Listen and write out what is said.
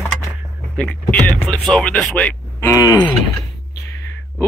I think, yeah, it flips over this way.